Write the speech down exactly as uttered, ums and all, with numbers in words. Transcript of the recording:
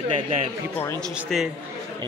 That, that people are interested.